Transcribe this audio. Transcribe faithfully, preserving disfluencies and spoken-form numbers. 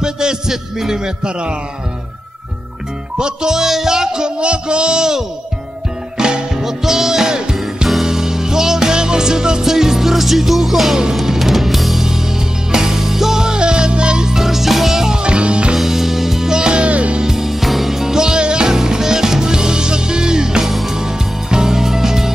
pedeset milimetara. Pa to je jako mnogo! Pa to je... To ne može da se izdrži dugo! To je neizdrživo! To je... To je jako teško izdržati!